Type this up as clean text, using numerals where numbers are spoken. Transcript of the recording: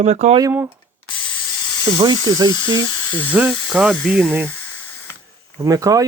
Вмикаємо, щоб вийти, зайти з кабіни. Вмикаємо.